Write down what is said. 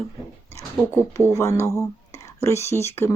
окупованого російськими.